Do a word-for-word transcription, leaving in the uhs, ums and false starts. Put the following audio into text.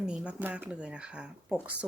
นี้มากๆเลยนะคะ ปกส